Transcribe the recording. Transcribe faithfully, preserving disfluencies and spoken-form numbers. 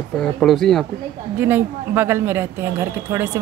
पड़ोसी हैं आपके? जी नहीं, बगल में रहते हैं, घर के थोड़े से।